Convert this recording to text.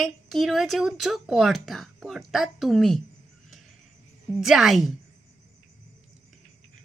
কি রয়েছে উৎস? কর্তা, কর্তা তুমি। যাই।